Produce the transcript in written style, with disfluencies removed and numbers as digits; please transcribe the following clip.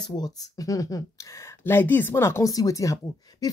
What? Like this, when I come see wetin happen.